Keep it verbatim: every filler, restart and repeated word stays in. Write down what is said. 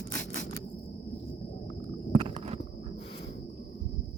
(no speech)